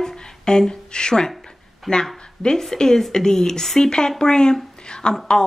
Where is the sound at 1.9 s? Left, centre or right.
Centre.